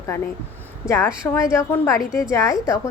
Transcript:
দোকানে। যাওয়ার সময় যখন বাড়িতে যাই তখন।